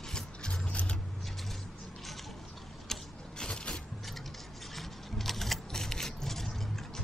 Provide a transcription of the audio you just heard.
(no speech)